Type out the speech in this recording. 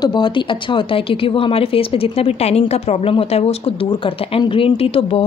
तो बहुत ही अच्छा होता है क्योंकि वो हमारे फेस पे जितना भी टैनिंग का प्रॉब्लम होता है वो उसको दूर करता है। And green tea तो बहुत।